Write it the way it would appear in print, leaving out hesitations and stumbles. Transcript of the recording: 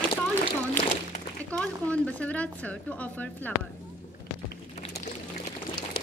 I call upon Basavaraj sir to offer flower.